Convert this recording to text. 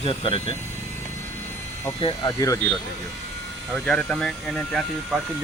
કરે છે. ઓકે, આ 0 0 થઈ ગયો. હવે જ્યારે તમે એને ત્યાંથી પાછી